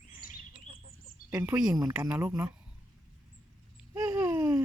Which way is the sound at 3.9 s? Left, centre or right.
Centre.